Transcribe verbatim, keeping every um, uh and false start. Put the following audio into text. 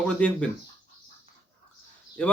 করে দেখবেন। এবার।